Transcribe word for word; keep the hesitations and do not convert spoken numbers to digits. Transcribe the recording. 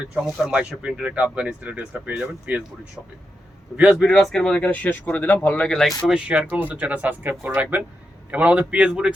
চমৎকার মাইশা প্রিন্টের একটা আফগানি স্টাইলের ড্রেসটা পেয়ে যাবেন পিএস বুটিক শপে। ভিউয়ার্স, ভিডিও আজকের মধ্যে এখানে শেষ করে দিলাম। ভালো লাগে লাইক করবেন, শেয়ার করুন, তো চ্যানেল সাবস্ক্রাইব করে রাখবেন এবং আমাদের পিএস বুটিক।